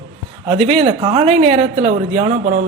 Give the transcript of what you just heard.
அதுவே இந்த காலை நேரத்தில் ஒரு தியானம் பண்ணணும்.